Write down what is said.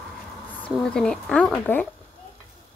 Smoothen it out a bit.